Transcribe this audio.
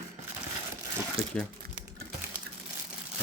Ось таке.